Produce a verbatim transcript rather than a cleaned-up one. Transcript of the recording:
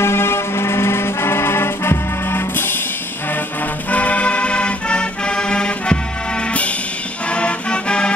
(no speech)